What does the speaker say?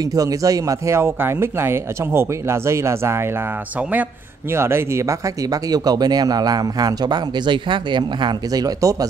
Bình thường cái dây mà theo cái mic này ở trong hộp ấy là dây là dài là 6 mét. Nhưng ở đây thì bác khách thì bác yêu cầu bên em là làm hàn cho bác một cái dây khác, thì em hàn cái dây loại tốt và.